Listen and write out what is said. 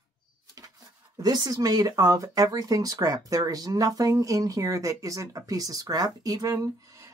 This is made of everything scrap. There is nothing in here that isn't a piece of scrap. Even